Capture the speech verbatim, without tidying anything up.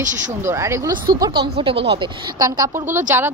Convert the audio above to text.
বেশি সুন্দর। আর এগুলো সুপার কমফোর্টেবল হবে, কারণ কাপড়গুলো যারা।